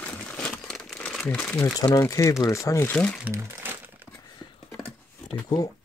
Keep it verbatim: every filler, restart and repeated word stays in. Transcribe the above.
예, 전원 케이블 선이죠. 음. 그리고.